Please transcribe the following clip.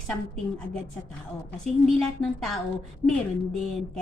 Something agad sa tao. Kasi hindi lahat ng tao meron din.